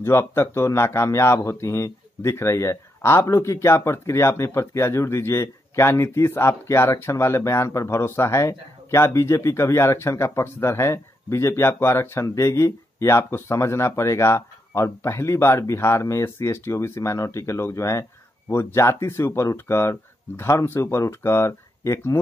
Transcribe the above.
जो अब तक तो नाकामयाब होती ही दिख रही है। आप लोग की क्या प्रतिक्रिया, अपनी प्रतिक्रिया जरूर दीजिए। क्या नीतीश आपके आरक्षण वाले बयान पर भरोसा है? क्या बीजेपी कभी आरक्षण का पक्षधर है? बीजेपी आपको आरक्षण देगी, ये आपको समझना पड़ेगा। और पहली बार बिहार में SC ST OBC minority के लोग जो हैं वो जाति से ऊपर उठकर, धर्म से ऊपर उठकर एक।